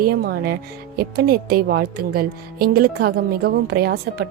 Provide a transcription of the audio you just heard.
பிரியமான எப்பனேத்தை வாழ்த்துங்கள். எங்களுக்காக மிகவும் பிரயாசப்பட்ட.